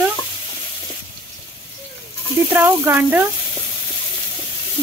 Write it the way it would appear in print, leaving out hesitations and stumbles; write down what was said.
بیٚیہِ ترٛاوو گَنٛڈٕ۔